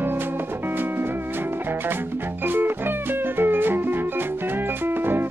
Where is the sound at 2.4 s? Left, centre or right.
Right.